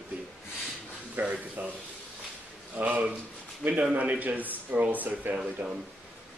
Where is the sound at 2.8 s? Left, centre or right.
Right.